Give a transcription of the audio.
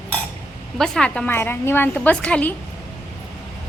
बस आता मायरा, निवांत बस खाली.